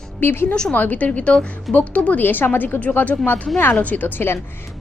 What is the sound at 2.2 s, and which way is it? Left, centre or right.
A woman's voice, left.